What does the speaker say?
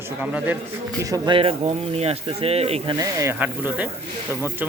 দর্শক, আমাদের কৃষক ভাইয়েরা গম নিয়ে আসতেছে এইখানে এই হাটগুলোতে। তো।